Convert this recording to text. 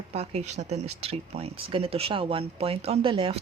Package natin is 3 points. Ganito siya, 1 point on the left,